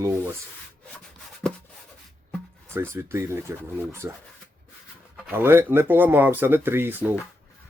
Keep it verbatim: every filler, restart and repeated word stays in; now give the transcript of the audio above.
Гнулась. Цей світильник як вгнувся. Але не поламався, не тріснув.